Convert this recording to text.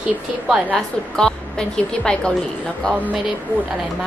คลิปที่ปล่อยล่าสุดก็เป็นคลิปที่ไปเกาหลี แล้วก็ไม่ได้พูดอะไรมาก